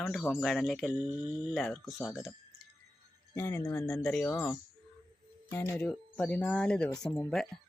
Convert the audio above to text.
Lavender home ഗാർഡനിലേക്ക് എല്ലാവർക്കും സ്വാഗതം. ഞാനിന്ന് വന്നെന്തറിയോ, ഞാനൊരു 14 ദിവസം മുമ്പ്